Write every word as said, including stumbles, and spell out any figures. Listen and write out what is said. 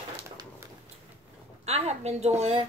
I have been doing